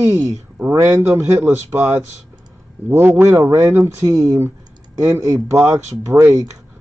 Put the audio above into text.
Random hitlist spots will win a random team in a box break.